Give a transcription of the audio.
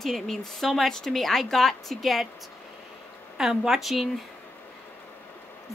It means so much to me. I got to get watching.